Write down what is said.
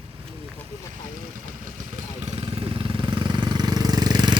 มื้อนี้เขาคือมาถ่าย